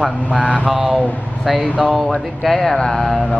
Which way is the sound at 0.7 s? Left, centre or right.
Centre.